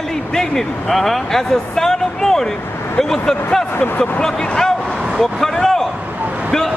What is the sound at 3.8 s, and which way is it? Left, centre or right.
Speech, left.